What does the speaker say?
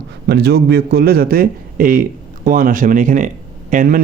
মানে যোগ বিয়োগ করলে যাতে এই ওয়ান আসে, মানে এখানে এন মানে।